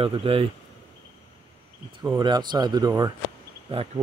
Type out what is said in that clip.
Other day and throw it outside the door back to